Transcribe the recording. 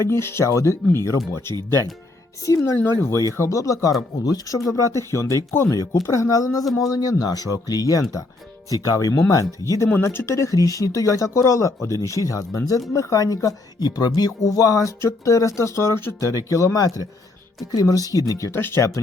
Сьогодні ще один мій робочий день. 7:00 виїхав блаблакаром у Луцьк, щоб забрати Hyundai Kona, яку пригнали на замовлення нашого клієнта. Цікавий момент. Їдемо на 4-річній Toyota Corolla, 1,6 газ бензин, механіка і пробіг, увага, з 444 кілометри. І крім розхідників та щеплення.